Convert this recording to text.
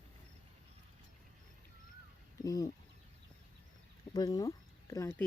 นี่ เบิ่งเนาะกำลังติด